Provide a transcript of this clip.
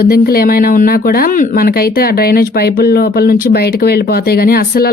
బొద్దింకలు ఏమైనా ఉన్నా కూడా మనకైతే ఆ డ్రైనేజ్ పైపుల లోపల నుంచి బయటకు వెళ్ళిపోతాయి. కానీ అస్సలు.